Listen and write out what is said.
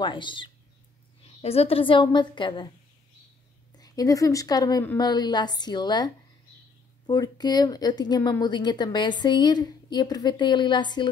Iguais. As outras é uma de cada. Ainda fui buscar uma lilacila, porque eu tinha uma mudinha também a sair e aproveitei a lilacila